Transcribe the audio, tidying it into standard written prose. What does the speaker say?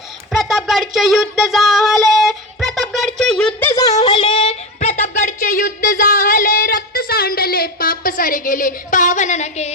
प्रतापगडचे युद्ध झाले, प्रतापगडचे युद्ध झाले, प्रतापगडचे युद्ध झाले, रक्त सांडले, पाप सारे गेले, पावन.